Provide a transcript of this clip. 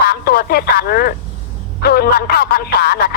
3 ตัวที่ฉันคืนวันเข้าพรรษานะค